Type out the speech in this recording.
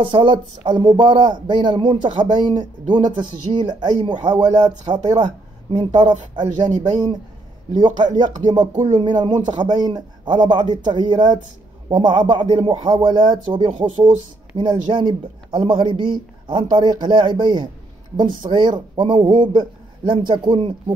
وصلت المباراة بين المنتخبين دون تسجيل أي محاولات خطيرة من طرف الجانبين، ليقدم كل من المنتخبين على بعض التغييرات ومع بعض المحاولات، وبالخصوص من الجانب المغربي عن طريق لاعبيه بن الصغير وموهوب لم تكن.